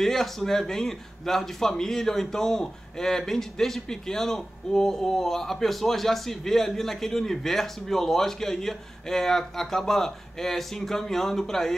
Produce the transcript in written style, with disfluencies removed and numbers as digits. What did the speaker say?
Berço, né? Vem de família, ou então desde pequeno a pessoa já se vê ali naquele universo biológico e aí acaba se encaminhando para